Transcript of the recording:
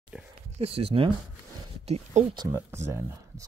This is now the ultimate Zen. It's